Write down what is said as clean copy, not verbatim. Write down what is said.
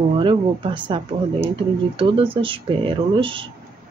Agora eu vou passar por dentro de todas as pérolas.